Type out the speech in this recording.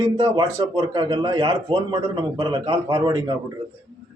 ಇಂದ WhatsApp work ಆಗಲ್ಲ, ಯಾರು ಫೋನ್ ಮಾಡಿದ್ರು ನಮಗೆ ಬರಲ್ಲ, ಕಾಲ್ ಫಾರ್ವರ್ಡಿಂಗ್ ಆಗ್ಬಿಟ್ಟಿರುತ್ತೆ.